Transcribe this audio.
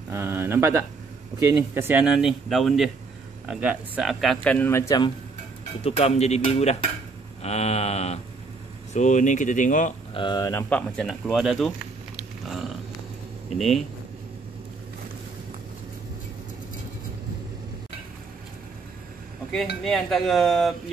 Nampak tak? Okey, ni kesianan ni daun dia agak seakan-akan macam bertukar menjadi biru dah. So ni kita tengok, nampak macam nak keluar dah tu. Ini. Okey, ni antara